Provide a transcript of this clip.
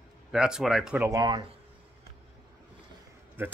That's what I put along the